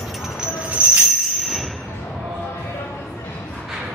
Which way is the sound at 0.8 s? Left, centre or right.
Right.